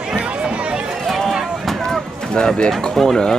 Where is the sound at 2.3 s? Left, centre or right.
Centre.